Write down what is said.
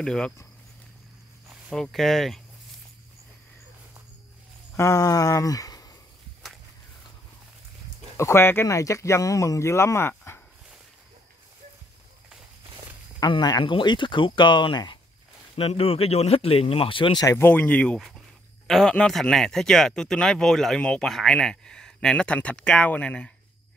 Được. Ok. Khoe cái này chắc dân mừng dữ lắm à. Anh này anh cũng ý thức hữu cơ nè, nên đưa cái vô nó hít liền, nhưng mà hồi xưa anh xài vôi nhiều. Nó thành nè, thấy chưa? Tôi nói vôi lợi một mà hại nè. Nè nó thành thạch cao rồi nè nè.